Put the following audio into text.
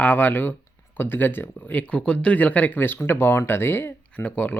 ఆవాలు కొద్దిగా ఎక్కువ, కొద్దిగా జీలకర్ర ఎక్కువ వేసుకుంటే బాగుంటుంది అన్ని కూరలు.